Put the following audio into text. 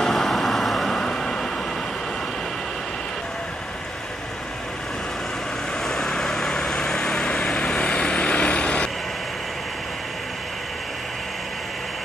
(no speech)